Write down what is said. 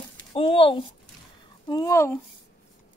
Wow. Wow.